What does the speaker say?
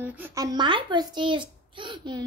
And my birthday is.